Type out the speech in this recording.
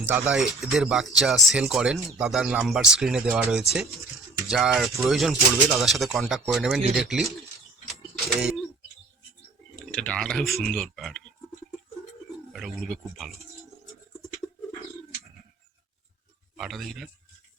দাদা এদের বাচ্চা সেল করেন, দাদার নাম্বার স্ক্রিনে দেওয়া রয়েছে, যার প্রয়োজন পড়বে দাদার সাথে কন্ট্যাক্ট করে নেবেন ডিরেক্টলি। এই এটা ডানাটা খুব সুন্দর, পায়রাটা, এটা উড়বে খুব ভালো। পাটা দেখি না।